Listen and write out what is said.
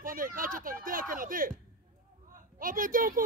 Pane, kače tani, de akana, de. Abe, de oko.